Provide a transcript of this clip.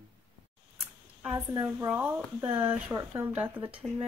As an overall, the short film Death of a Tinman